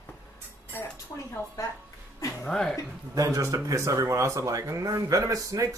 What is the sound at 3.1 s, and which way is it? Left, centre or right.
Speech, right.